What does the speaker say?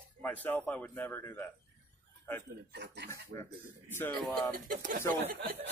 Myself, I would never do that. So.